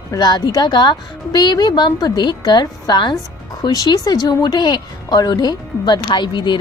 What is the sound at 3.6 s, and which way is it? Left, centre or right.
Speech, left.